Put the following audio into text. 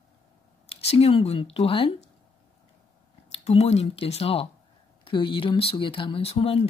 승윤군 또한 부모님께서 그 이름 속에 담은 소망.